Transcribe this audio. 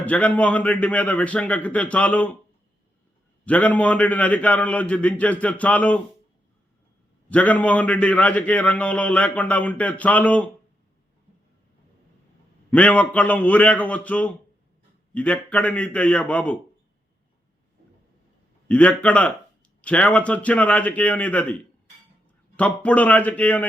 జగన్మోహన్ రెడ్డి మీద విషం కక్కితే చాలు, జగన్మోహన్ రెడ్డిని అధికారంలోంచి దించేస్తే చాలు, జగన్మోహన్ రెడ్డి రాజకీయ రంగంలో లేకుండా ఉంటే చాలు, మేమొక్కళ్ళం ఊరేగవచ్చు. ఇదెక్కడ నీతి అయ్యా బాబు? ఇదెక్కడ చేవ చచ్చిన రాజకీయం నీదది, తప్పుడు రాజకీయం.